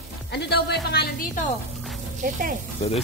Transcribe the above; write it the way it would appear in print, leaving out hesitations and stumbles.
Ano daw ba yung pangalan dito? Tete. So this